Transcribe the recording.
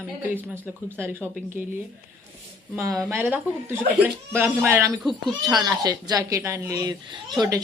आम्ही क्रिसमसला खूप सारी शॉपिंग केली आहे. मायरा, दाखव बघ तुझे कपडे. बघ, आमच्या मायरा आम्ही खूप खूप छान असे जॅकेट आणले छोटे.